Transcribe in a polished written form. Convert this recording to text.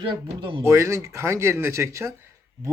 Burada mı? O elini hangi eline çekeceksin?